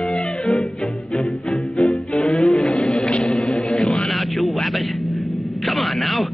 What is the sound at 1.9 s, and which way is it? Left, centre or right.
Music, left.